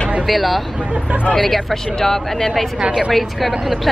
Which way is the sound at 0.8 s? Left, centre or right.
Right.